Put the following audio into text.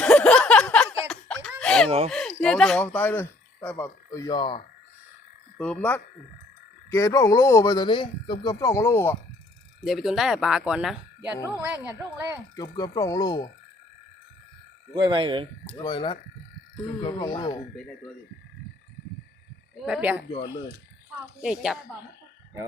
เอาเหรอ เอาเดี๋ยวใต้เลยใต้ปากเอ้ยยาเติมนัดเกตร่องโลไปตอนนี้เกือบเกือบร่องโลอ่ะ เดี๋ยวไปตุนได้ปลาก่อนนะ อย่ารุ่งแรงอย่ารุ่งแรง เกือบเกือบร่องโล ด้วยไหมเหรอ ด้วยนัดเกือบเกือบร่องโล แป๊บเดียว ยอดเลย เอ๊ะจับ